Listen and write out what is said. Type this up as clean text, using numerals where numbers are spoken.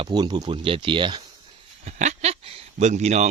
พูนพูนพูนยายเตี๋ย เบิ่งพี่น้อง